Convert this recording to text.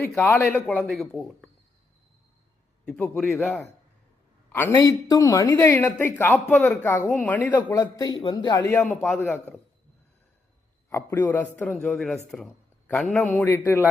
காலையில் குழந்தைக்கு போகட்டும். இப்போ புரியுதா? அனைத்தும் மனித இனத்தை காப்பதற்காகவும் மனித குலத்தை வந்து அழியாம பாதுகாக்கிறது. அப்படி ஒரு அஸ்திரம் ஜோதிட அஸ்திரம். கண்ணை மூடிட்டு.